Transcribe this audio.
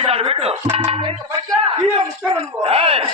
పెట్టు. ఈ ముక్కలు నువ్వు. ఏయ్.